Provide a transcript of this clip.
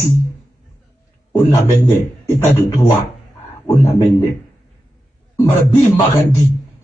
On amène état de droit, on amène. Marabi magandi.